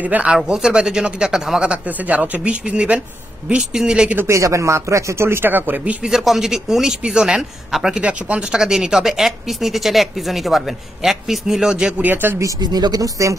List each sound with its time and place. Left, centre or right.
0.0 s speech: right
4.3 s speech: right
5.5 s speech: right
6.0 s speech: centre
12.0 s speech: right
12.4 s speech: right